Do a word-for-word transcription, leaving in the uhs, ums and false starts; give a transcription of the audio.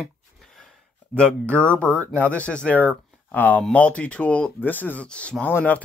The Gerber, now this is their uh, multi-tool. This is small enough to